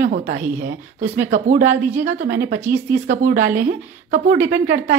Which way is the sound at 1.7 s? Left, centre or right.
Centre.